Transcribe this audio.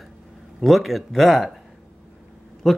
Look at that. Look.